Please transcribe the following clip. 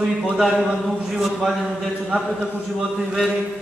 I podari vam dug život, valjanu decu, napredak u životu i veri.